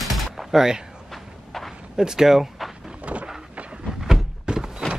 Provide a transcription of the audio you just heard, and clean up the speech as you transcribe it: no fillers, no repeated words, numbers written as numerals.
All right, let's go.